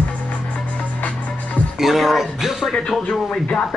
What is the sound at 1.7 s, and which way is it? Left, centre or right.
Speech, centre.